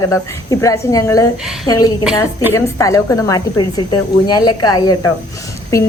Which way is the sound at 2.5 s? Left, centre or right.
Centre.